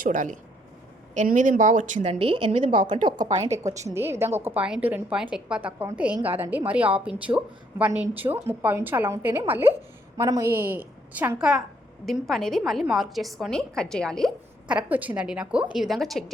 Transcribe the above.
చూడాలి. 8.25 వచ్చిందండి. 8.25 కంటే ఒక్క పాయింట్ ఎక్కువ వచ్చింది. ఈ విధంగా ఒక పాయింట్ 2 పాయింట్లు ఎక్కువ తక్కువ ఉంటే ఏం కాదండి. మరి half inch, 1 inch, 3/4 inch అలా ఉంటేనే మళ్ళీ మనం ఈ చంక దింపు అనేది మళ్ళీ మార్క్ చేసుకొని కట్ చేయాలి. కరెక్ట్ వచ్చిందండి నాకు. ఈ విధంగా చెక్.